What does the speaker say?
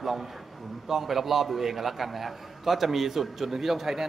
ลองหมุนกล้องไปรอบๆดูเองกันแล้วกันนะฮะก็จะมีจุดหนึ่งที่ต้องใช้แน่